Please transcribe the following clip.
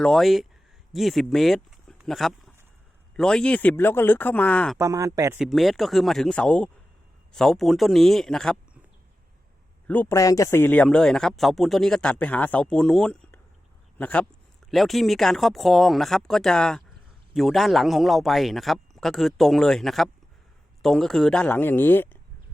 120 เมตรนะครับ120แล้วก็ลึกเข้ามาประมาณ 80 เมตร ก็คือมาถึงเสาปูนต้นนี้นะครับ รูปแปลงจะสี่เหลี่ยมเลยนะครับ เสาปูนต้นนี้ก็ตัดไปหาเสาปูนนู้น นะครับ แล้วที่มีการครอบครองนะครับ ก็จะ อยู่ด้านหลังของเราไปนะครับ ก็คือตรงเลยนะครับ ตรงก็คือด้านหลังอย่างนี้